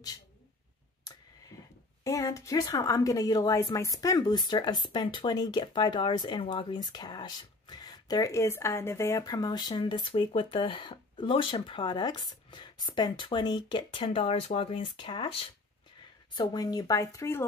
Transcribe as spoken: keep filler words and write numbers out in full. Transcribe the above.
And here's how I'm gonna utilize my spend booster of spend twenty, get five dollars in Walgreens cash. There is a Nivea promotion this week with the lotion products. Spend twenty, get ten dollars Walgreens cash. So when you buy three